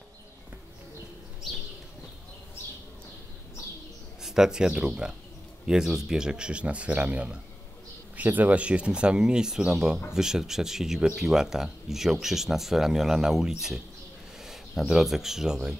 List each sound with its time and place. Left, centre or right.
4.2 s speech: centre